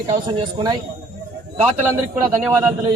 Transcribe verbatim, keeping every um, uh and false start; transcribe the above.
కైవసం చేసుకున్నాయి. దాతలందరికీ కూడా ధన్యవాదాలు తెలియ.